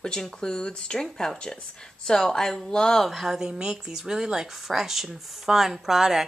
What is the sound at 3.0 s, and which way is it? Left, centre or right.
Speech, centre.